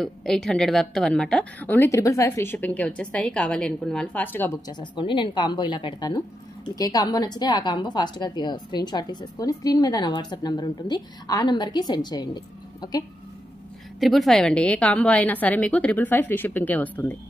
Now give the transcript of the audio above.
800 worth అనమాట. Only 555 free షిప్పింగ్కే వచ్చేస్తాయి. కావాలి అనుకున్న వాళ్ళు ఫాస్ట్గా బుక్ చేసేసుకోండి. నేను కాంబో ఇలా పెడతాను. మీకు ఏ కాంబో నచ్చితే ఆ కాంబో ఫాస్ట్గా స్క్రీన్ షాట్ తీసేసుకొని స్క్రీన్ మీద నా వాట్సాప్ నెంబర్ ఉంటుంది, ఆ నెంబర్కి సెండ్ చేయండి. ఓకే, 555 అండి. ఏ కాంబో అయినా సరే మీకు 555 ఫ్రీ షిప్పింగ్కే వస్తుంది.